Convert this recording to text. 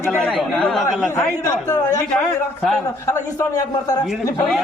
ಆಯ್ತು, ಈಗ ಅಲ್ಲ, ಈ ಸ್ವಾಮಿ ಯಾಕೆ ಮಾಡ್ತಾರ?